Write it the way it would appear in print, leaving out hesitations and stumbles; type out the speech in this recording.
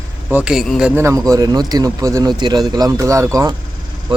Okay, இங்கேருந்து நமக்கு ஒரு 130 120 கிலோமீட்டர் தான் இருக்கும்.